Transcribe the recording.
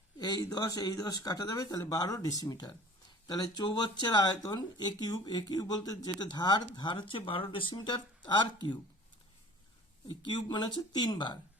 এই 10 এই 10 কাটা যাবে, তাহলে 12 ডেসিমিটার। তাহলে চৌবাচ্চার আয়তন এ কিউব, এ কিউব বলতে যেটা ধার, ধার হচ্ছে 12 ডেসিমিটার, তার কিউব। এই কিউব মানে হচ্ছে তিনবার।